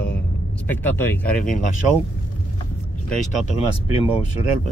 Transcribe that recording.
Spectatorii care vin la show. Și de aici toată lumea se plimbă ușurel.